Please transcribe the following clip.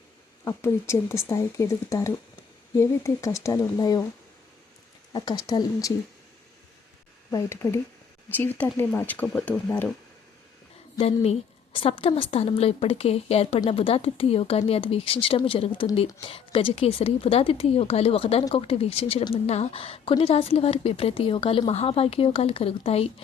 అప్పులు ఇచ్చేంత స్థాయికి ఎదుగుతారు. ఏవైతే కష్టాలు ఉన్నాయో ఆ కష్టాల నుంచి బయటపడి జీవితాన్ని మార్చుకోబోతూ ఉన్నారు. దాన్ని సప్తమ స్థానంలో ఇప్పటికే ఏర్పడిన బుధాదిత్య యోగాన్ని అది వీక్షించడం జరుగుతుంది. గజకేసరి బుధాదిత్య యోగాలు ఒకదానికొకటి వీక్షించడం వలన కొన్ని రాశుల వారికి విపరీత యోగాలు, మహాభాగ్య యోగాలు కలుగుతాయి.